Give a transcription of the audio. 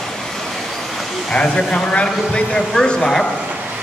As they're coming around to complete their first lap.